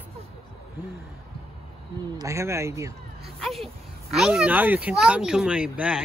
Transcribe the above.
I have an idea. Now you can come to my back.